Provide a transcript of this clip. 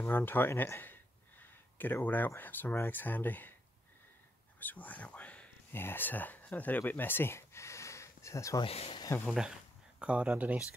We'll untighten it, get it all out, have some rags handy. Sort that out. Yeah, so that's a little bit messy. So that's why I have all the card underneath.